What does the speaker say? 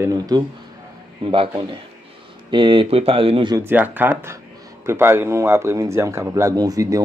Nou tou, m pa konnen. E prepare nou jodi a 4, prepare nou aprè midi a m kapab lage yon videyo.